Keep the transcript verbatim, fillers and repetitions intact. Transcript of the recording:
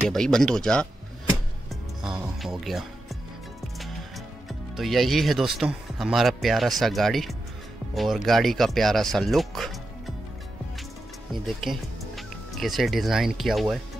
ये भाई बंद हो जा। हाँ हो गया। तो यही है दोस्तों हमारा प्यारा सा गाड़ी और गाड़ी का प्यारा सा लुक। ये देखें कैसे डिज़ाइन किया हुआ है।